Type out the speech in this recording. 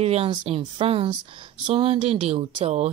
Nigerians in France surrounding the hotel.